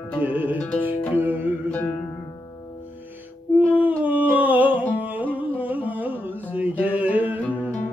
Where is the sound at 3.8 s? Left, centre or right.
Right.